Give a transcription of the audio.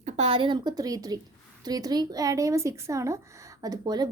അപ്പോൾ ആദ്യം നമുക്ക് 3 3 3 3 ആഡ് ചെയ്യുമ്പോൾ 6 ആണ്. അതുപോലെ.